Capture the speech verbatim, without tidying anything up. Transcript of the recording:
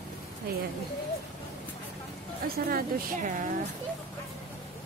Ayan. Ay, sarado siya.